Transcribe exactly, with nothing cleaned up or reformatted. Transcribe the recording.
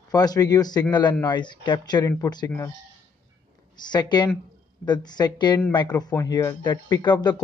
First we give signal and noise, capture input signal. Second, the second microphone here that pick up the